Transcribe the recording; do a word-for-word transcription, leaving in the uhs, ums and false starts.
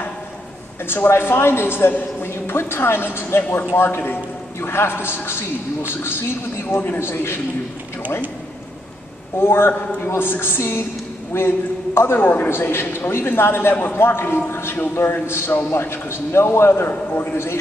And so what I find is that when you put time into network marketing, you have to succeed. You will succeed with the organization you join, or you will succeed with other organizations, or even not in network marketing, because you'll learn so much, because no other organization